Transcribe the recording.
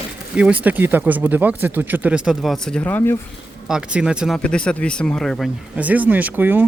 І ось такий також буде в акції, тут 420 грамів. Акційна ціна 58 гривень. Зі знижкою.